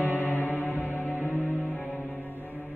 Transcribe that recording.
(no speech)